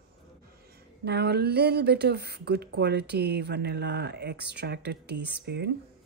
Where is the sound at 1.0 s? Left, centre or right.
Right.